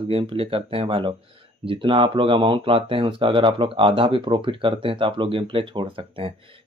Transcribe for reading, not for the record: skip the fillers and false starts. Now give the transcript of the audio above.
Game play करते हैं भाई लोग, जितना आप लोग अमाउंट लाते हैं उसका अगर आप लोग आधा भी प्रॉफिट करते हैं तो आप लोग गेम प्ले छोड़ सकते हैं।